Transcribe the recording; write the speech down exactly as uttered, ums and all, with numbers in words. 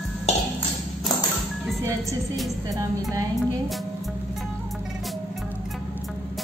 इसे अच्छे से इस तरह मिलाएंगे।